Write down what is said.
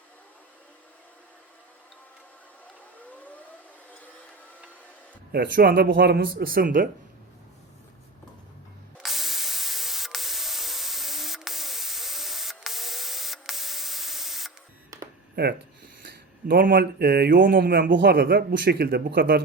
Evet, şu anda buharımız ısındı. Evet. Normal yoğun olmayan buharda da bu şekilde bu kadar.